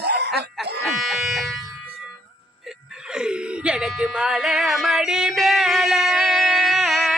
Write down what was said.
எனக்கு மாலை மடி மேல.